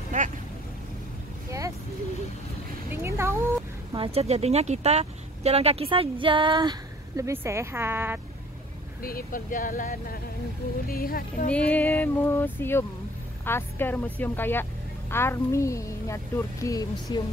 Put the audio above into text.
Mbak. Yes. Dingin tahu. Macet jadinya kita jalan kaki saja, lebih sehat. Di perjalanan kulihat ini museum Asker, museum kayak army-nya Turki, museum.